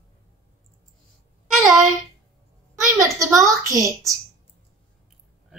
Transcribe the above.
Hello, I'm at the market.